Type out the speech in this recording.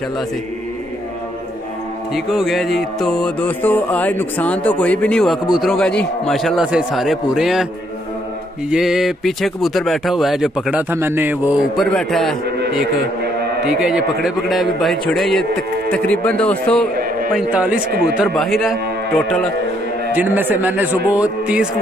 माशाल्लाह से ठीक हो गया जी। तो दोस्तों आज नुकसान तो कोई भी नहीं हुआ कबूतरों का जी, माशाल्लाह से सारे पूरे हैं। ये पीछे कबूतर बैठा हुआ है जो पकड़ा था मैंने, वो ऊपर बैठा है एक, ठीक है। ये पकड़े पकड़े अभी बाहर छोड़े। ये तकरीबन दोस्तों 45 कबूतर बाहर है टोटल, जिनमें से मैंने सुबह 30।